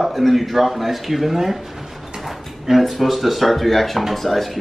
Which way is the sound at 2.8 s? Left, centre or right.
Centre.